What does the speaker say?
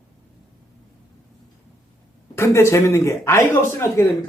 근데 재밌는 게 I가 없으면 어떻게 됩니까?